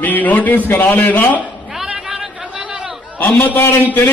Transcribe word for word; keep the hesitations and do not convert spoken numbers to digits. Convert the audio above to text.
మీ నోటీస్కి రాలేదా? అమ్మతారని తెలియ.